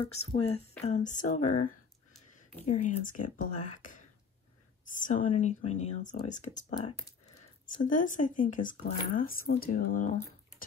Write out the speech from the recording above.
Works with silver, your hands get black. So underneath my nails always gets black. So this I think is glass. We'll do a little.